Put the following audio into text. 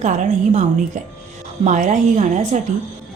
कारणही भावनिक आहे. मायरा ही गाण्यासाठी.